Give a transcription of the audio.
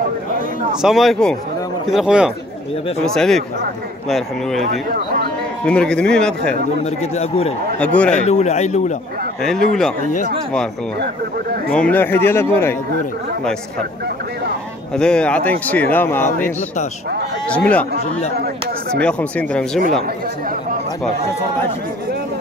السلام عليكم. كي داير خويا؟ لاباس عليك؟ الله يرحم الوالدين. المرقد منين هاد الخير؟ هادو المرقد اكوراي. اكوراي. عين الأولى، عين الأولى. عين الأولى. اييه. تبارك الله. المهم الناحية ديال اكوراي. اكوراي. الله يسخر. هذا عاطينك شي؟ لا ما عاطينش. 13 جملة. جملة. 650 درهم جملة. تبارك الله.